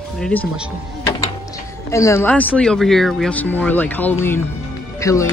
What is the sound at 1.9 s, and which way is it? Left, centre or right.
Speech, centre.